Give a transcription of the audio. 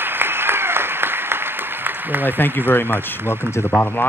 Well, I thank you very much. Welcome to The Bottom Line.